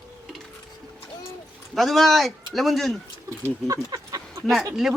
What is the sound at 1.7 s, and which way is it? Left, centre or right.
Speech, centre.